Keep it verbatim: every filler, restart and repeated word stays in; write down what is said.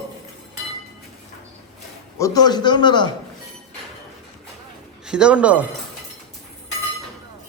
ও তো সীতাকুণ্ড না, সীতাকুণ্ড।